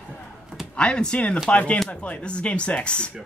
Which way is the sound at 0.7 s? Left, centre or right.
Centre.